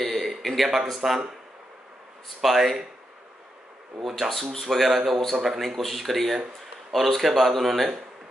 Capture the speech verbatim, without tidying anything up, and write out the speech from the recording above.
India Pakistan spy, वो जासूस वगैरह का वो सब रखने की कोशिश करी है। और उसके बाद उन्होंने।